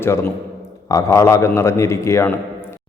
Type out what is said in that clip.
ചേർന്നു. ആ ഹാളാകെ നിറഞ്ഞിരിക്കുകയാണ്.